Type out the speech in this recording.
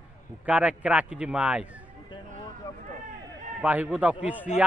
O cara é craque demais. Barriguda oficial.